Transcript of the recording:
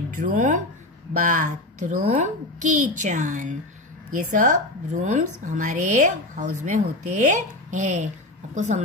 Bedroom, bathroom, kitchen, ये सब rooms हमारे हाउस में होते हैं। आपको समझ।